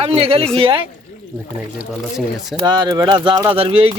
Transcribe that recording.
আপনি গেলি কি? দেখেন এই যে গলদা চিংড়ি আছে। আরে বেটা, জালটা ধরবি।